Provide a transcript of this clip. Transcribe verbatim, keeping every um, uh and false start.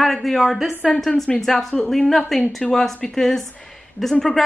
They are. This sentence means absolutely nothing to us because it doesn't progress.